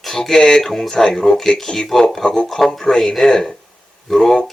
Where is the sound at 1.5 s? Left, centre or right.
Centre.